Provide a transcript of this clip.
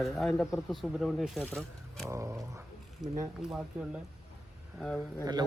അതിന്റെ അപ്പുറത്ത് സുബ്രഹ്മണ്യ ക്ഷേത്രം, പിന്നെ ബാക്കിയുള്ള.